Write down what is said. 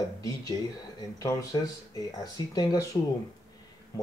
DJ. Entonces, así tenga su